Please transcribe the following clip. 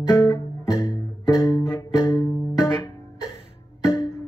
(no speech)